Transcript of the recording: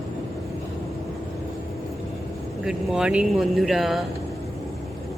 Good morning বন্ধুরা।